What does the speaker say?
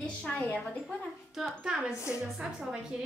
Deixar ela decorar. Tá, mas você já sabe se ela vai querer?